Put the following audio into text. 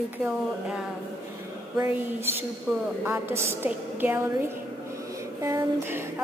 And very super artistic gallery. And